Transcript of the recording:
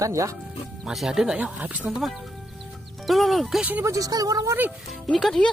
Ya, masih ada nggak ya? Habis teman-teman. Loh, loh, loh, guys, ini banyak sekali warna-warni. Ini kan hias.